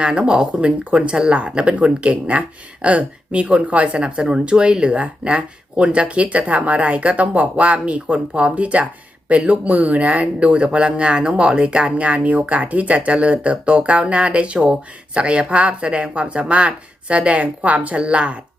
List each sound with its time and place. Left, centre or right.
0.0 s speech: right